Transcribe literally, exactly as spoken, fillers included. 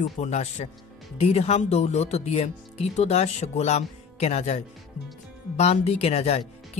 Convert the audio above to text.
উপন্যাস। দিরহাম দৌলত দিয়ে কৃতদাস গোলাম কেনা যায়, বান্দি কেনা যায়।